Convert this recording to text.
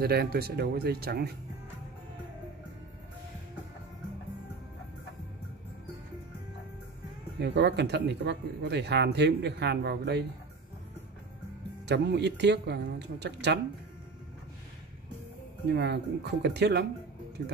Dây đen tôi sẽ đấu với dây trắng này. Nếu các bác cẩn thận thì các bác có thể hàn thêm được, hàn vào đây, chấm một ít thiếc và cho chắc chắn, nhưng mà cũng không cần thiết lắm. Chúng ta.